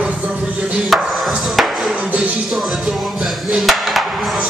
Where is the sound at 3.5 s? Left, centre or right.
Centre.